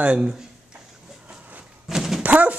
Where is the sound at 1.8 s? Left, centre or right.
Centre.